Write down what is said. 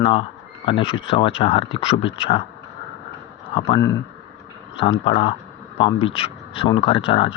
गणेशोत्सवाच्या हार्दिक शुभेच्छा. आपण सानपाडा पाम बीच सोनकरचा राजा.